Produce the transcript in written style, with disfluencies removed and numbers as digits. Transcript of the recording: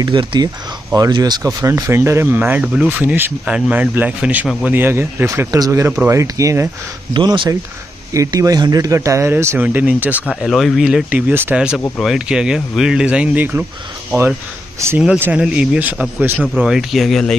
करती है। और जो इसका फ्रंट फेंडर है matte blue finish and matte black finish में आपको दिया गया। रिफ्लेक्टर्स वगैरह प्रोवाइड किए गए दोनों साइड। 80/100 का टायर है, 17 इंचेस का एलॉय व्हील है, TVS tyres आपको प्रोवाइड किया गया। व्हील डिज़ाइन देख लो। और single channel ABS आपको इसमें प्रोवाइड किया गया। लाइक।